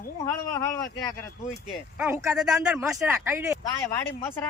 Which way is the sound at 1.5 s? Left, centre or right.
Centre.